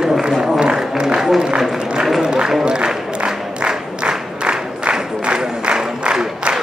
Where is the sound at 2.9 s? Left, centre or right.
Centre.